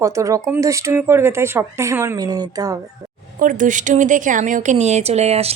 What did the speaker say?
কত রকম দুষ্টুমি করবে, তাই সবটাই আমার মেনে নিতে হবে। ওর দুষ্টুমি দেখে আমি ওকে নিয়ে চলে আসলাম।